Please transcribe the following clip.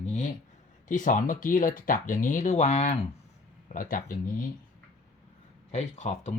นี้ที่สอนเมื่อกี้เราจะจับอย่างนี้หรือวาง เราจับอย่างนี้ ใช้ขอบตรง